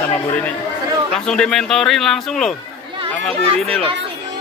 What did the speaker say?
Sama Bu Rini. Langsung dimentorin langsung loh. Sama Bu Rini loh.